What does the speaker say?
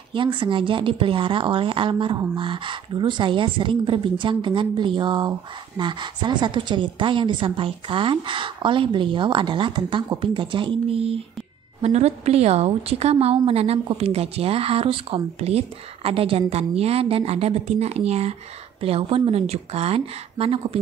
Yang sengaja dipelihara oleh almarhumah. Dulu saya sering berbincang dengan beliau. Nah, salah satu cerita yang disampaikan oleh beliau adalah tentang kuping gajah ini. Menurut beliau, jika mau menanam kuping gajah harus komplit, ada jantannya dan ada betinanya. Beliau pun menunjukkan mana kuping.